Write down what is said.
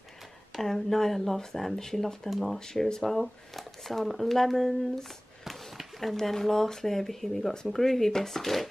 Nyla loves them. She loved them last year as well. Some lemons. And then lastly over here we got some Groovy biscuits.